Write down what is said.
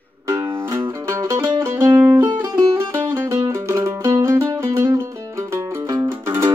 (no speech)